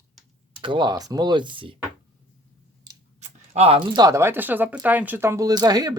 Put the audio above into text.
Клас, молодці. А, ну да, давайте ще запитаємо, чи там були загиблі.